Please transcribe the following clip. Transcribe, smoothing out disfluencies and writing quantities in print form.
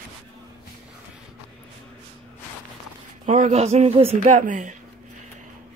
Alright guys, let me play some Batman.